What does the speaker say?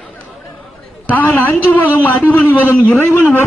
தான் அஞ்சுவதும் அடிபணிவதும் இறைவன்.